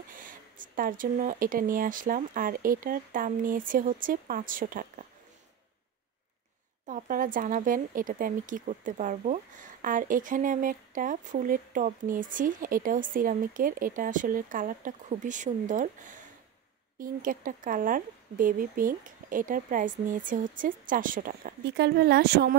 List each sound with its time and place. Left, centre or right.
0.2 s speech: right
6.9 s speech: right